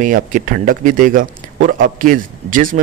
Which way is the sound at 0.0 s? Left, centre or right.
Right.